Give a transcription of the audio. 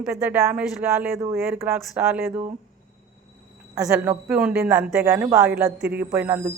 పెద్ద డ్యామేజ్ కాలేదు, air cracks రాలేదు. అసలు నొప్పి ఉండింది అంతేగాని బాగా ఇలా తిరిగిపోయినందుకు.